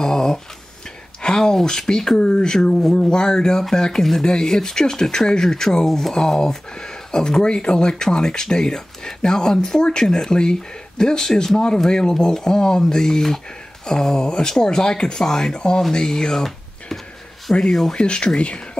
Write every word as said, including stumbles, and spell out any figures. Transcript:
Uh, how speakers are, were wired up back in the day. It's just a treasure trove of, of great electronics data. Now, unfortunately, this is not available on the, uh, as far as I could find, on the uh, radio history.